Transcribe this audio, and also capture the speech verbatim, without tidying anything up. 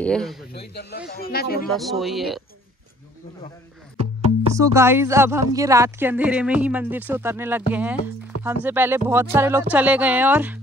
मम्मा सोई है। So guys अब हम ये रात के अंधेरे में ही मंदिर से उतरने लग गए हैं। हमसे पहले बहुत सारे लोग चले गए हैं और।